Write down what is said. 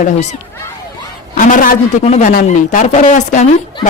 হয়েছে। আমার রাজনীতি কোনো ব্যানার নেই, তারপরেও আজকে আমি।